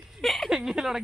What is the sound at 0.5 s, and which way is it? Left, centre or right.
Speech, centre.